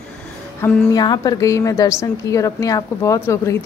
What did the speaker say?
हम यहाँ पर गई, मैं दर्शन की और अपने आप को बहुत रोक रही थी।